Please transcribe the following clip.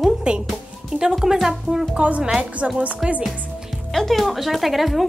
Algum tempo. Então eu vou começar por cosméticos, algumas coisinhas. Eu já até gravei um